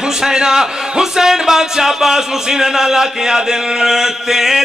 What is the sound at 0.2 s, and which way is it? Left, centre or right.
Speech, right.